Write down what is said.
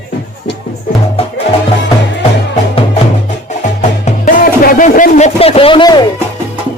प्रदूषण मुक्त कौन है?